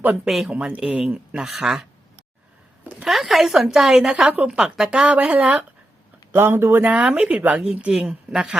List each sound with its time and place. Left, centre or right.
0.4 s a woman's voice: centre
1.5 s speech: centre
3.1 s a woman's voice: centre
5.2 s speech: right
6.3 s speech: right
6.8 s a woman's voice: right